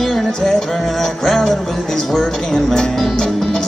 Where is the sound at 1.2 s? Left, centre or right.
Centre.